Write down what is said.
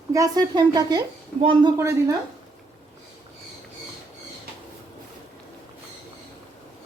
গ্যাসের ফ্লেমটাকে বন্ধ করে দিলাম।